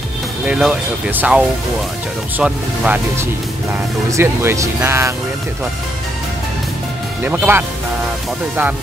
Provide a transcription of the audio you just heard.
Lê Lợi ở phía sau của chợ Đồng Xuân và địa chỉ là đối diện 19A Nguyễn Thiện Thuật. Nếu mà các bạn có thời gian.